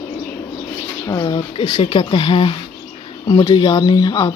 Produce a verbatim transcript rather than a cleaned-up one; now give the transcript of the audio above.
इसे कहते हैं, मुझे याद नहीं, आप।